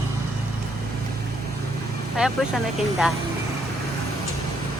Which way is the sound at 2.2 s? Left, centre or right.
Centre.